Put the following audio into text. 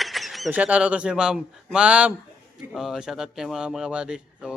So shout out to si ma'am. Ma'am. Oh, shout out kay mga buddy. So